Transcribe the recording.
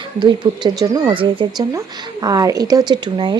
দুই পুত্রের জন্য, অজয়ের জন্য। আর এটা হচ্ছে টুনাইয়ের।